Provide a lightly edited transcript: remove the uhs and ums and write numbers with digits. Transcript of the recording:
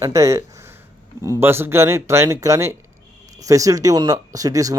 అంటే బస్సుకి కానీ ట్రైన్కి కానీ ఫెసిలిటీ ఉన్న సిటీస్కి.